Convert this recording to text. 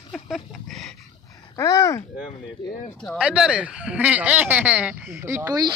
ہاں۔ ادھر۔ ایہہ کوئی۔